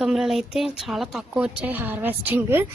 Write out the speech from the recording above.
కనకాంబరాలు అయితే చాలా తక్కువ వచ్చాయి హార్వెస్టింగ్.